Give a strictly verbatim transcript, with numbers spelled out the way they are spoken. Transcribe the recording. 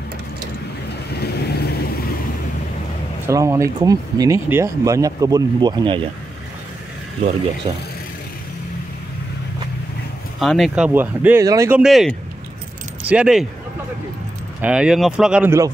Assalamualaikum. Ini dia banyak kebun buahnya ya. Luar biasa. Aneka buah. De, assalamualaikum De. Siap De. Ayo ngevlog karo ndelok.